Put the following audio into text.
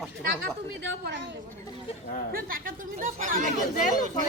টাকা তুমি দাও, পরে আমি দেবো। টাকা তুমি দাও, পরে আমি দেবো।